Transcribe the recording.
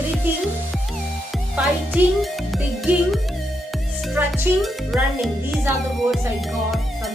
Breathing, fighting, digging, stretching, running. These are the words I got from